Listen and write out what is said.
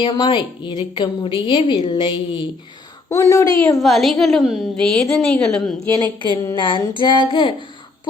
இருக்க முடியவில்லை. உன்னுடைய வலிகளும் வேதனைகளும் எனக்கு நன்றாக.